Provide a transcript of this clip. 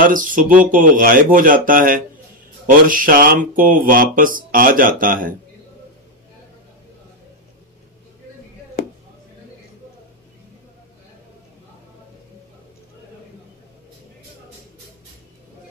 हर सुबह को गायब हो जाता है और शाम को वापस आ जाता है।